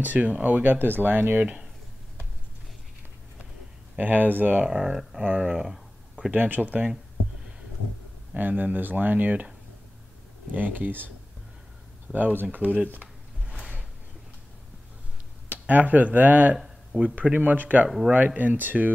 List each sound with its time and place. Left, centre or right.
0.0 s speech: right
4.0 s speech: right
4.6 s speech: centre
5.2 s speech: right
5.5 s speech: centre
6.3 s speech: right
8.4 s speech: right
10.5 s speech: right
12.1 s speech: right
15.5 s speech: right
17.8 s speech: centre
18.1 s speech: right